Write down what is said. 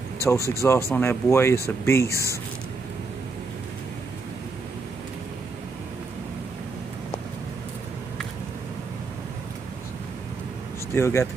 Toce exhaust on that boy, it's a beast. Still got the